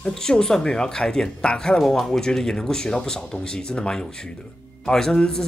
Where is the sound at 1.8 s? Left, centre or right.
Centre.